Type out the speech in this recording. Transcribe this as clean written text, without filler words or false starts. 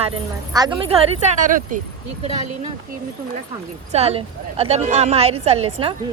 मारेन मार. अगं मी घरीच येणार होती. इकडे आली ना की मी तुम्हाला सांगेन. चालेल. आता माहेरी चाललेस ना?